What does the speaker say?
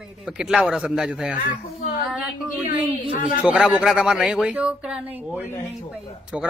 પણ કેટલા વર્ષ અંદાજે થયા છે? મારા કોઈ જિંદગી. છોકરા બોકરા તમારે નહીં કોઈ? છોકરા નહીં, કોઈ નહીં ભાઈ. છોકરા.